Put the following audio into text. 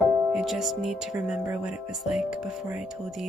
I just need to remember what it was like before I told you.